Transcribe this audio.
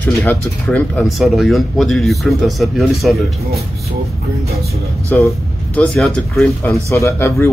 Actually had to crimp and solder. What did you do? You crimped and soldered? You only soldered? Yeah, no, so crimped and soldered. So Tosi had to crimp and solder every